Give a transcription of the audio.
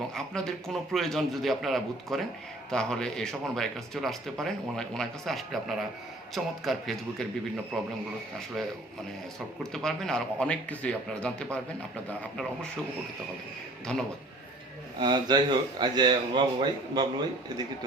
আপনাদের কোনো প্রয়োজন যদি আপনারা বোধ করেন তাহলে এই স্বপন ভাইয়ের কাছে চলে আসতে পারেন। ওনার কাছে আসলে আপনারা চমৎকার ফেসবুকের বিভিন্ন প্রবলেমগুলো আসলে মানে সলভ করতে পারবেন, আর অনেক কিছুই আপনারা জানতে পারবেন। আপনারা অবশ্যই উপকৃত হবেন। ধন্যবাদ। যাই হোক, আজ বাবলু ভাই এদিকে একটু।